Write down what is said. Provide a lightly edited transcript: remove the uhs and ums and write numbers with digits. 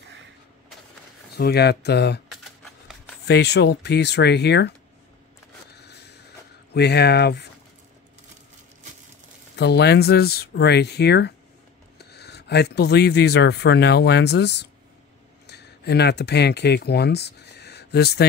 So we got the facial piece right here. We have the lenses right here. I believe these are Fresnel lenses and not the pancake ones. This thing